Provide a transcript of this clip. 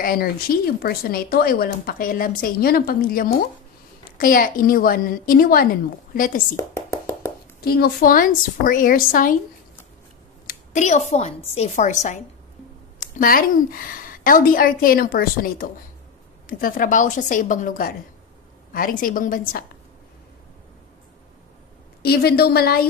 Energy, yung person na ito ay walang pakialam sa inyo ng pamilya mo, kaya iniwanan mo. Let us see. King of Wands for air sign. Three of Wands, a fire sign. Maaring LDR kayo ng person na ito. Nagtatrabaho siya sa ibang lugar. Maaring sa ibang bansa. Even though malayo